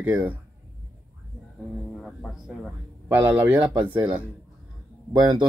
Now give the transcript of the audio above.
Queda? En la parcela. Para la vía de las parcelas. Sí. Bueno, entonces.